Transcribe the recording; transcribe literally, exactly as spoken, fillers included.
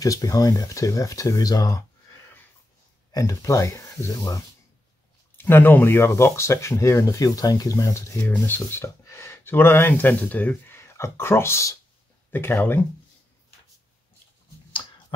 Just behind F two. F two is our end of play, as it were. Now normally you have a box section here and the fuel tank is mounted here and this sort of stuff. So what I intend to do, across the cowling,